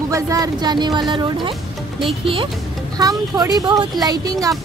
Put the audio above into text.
बाजार जाने वाला रोड है। देखिए हम थोड़ी बहुत लाइटिंग।